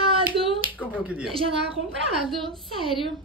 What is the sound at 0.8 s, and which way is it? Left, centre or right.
Speech, centre.